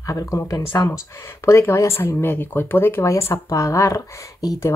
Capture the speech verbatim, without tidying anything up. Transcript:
A ver cómo pensamos. Puede que vayas al médico y puede que vayas a pagar y te